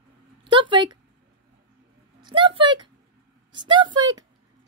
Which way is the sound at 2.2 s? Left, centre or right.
Centre.